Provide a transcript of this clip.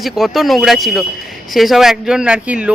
কত নোংরা ছিল, সেসব একজন আর কি।